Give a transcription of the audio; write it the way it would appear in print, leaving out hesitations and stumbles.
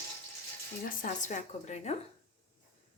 ಈಗ ಸಾಸಿವೆ ಹಾಕೊಬ್ರೋಣ.